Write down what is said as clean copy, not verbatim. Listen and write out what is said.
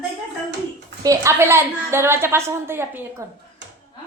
આ પેલા દરવાજા પાસે હંતે જા પે કર.